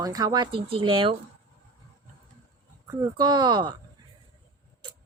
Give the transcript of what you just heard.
ค่ะว่าจริง ๆแล้ว คือก็